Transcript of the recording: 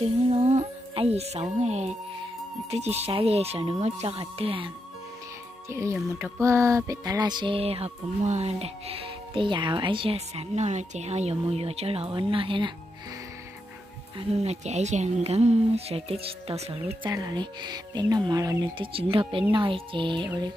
Nó ai gì xấu nghe tôi chỉ sai đi sợ nó mới cho họ đưa chị bây giờ một trò bơ bị ta là xe họ cũng mua để tê dạo ấy ra sẵn nó chị họ giờ mua vừa cho lọ nó thế nào nó chị ấy giờ gắn sợ tôi chỉ tao sợ lúc cha là đi bên nó mà là nó tôi chỉ đâu bên nó chị.